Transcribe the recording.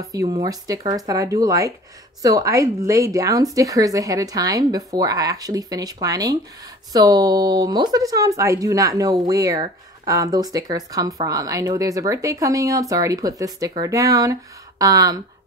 A few more stickers that I do like. So I lay down stickers ahead of time before I actually finish planning. So most of the times I do not know where those stickers come from. I know there's a birthday coming up, so I already put this sticker down.